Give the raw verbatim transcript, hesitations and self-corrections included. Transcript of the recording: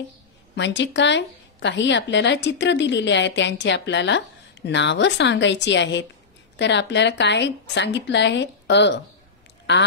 म्हणजे काय? काही आपल्याला चित्र दिलेले आहे, त्यांचे आपल्याला नावं सांगायची आहेत. तर आपल्याला काय सांगितलं आहे? अ. आ.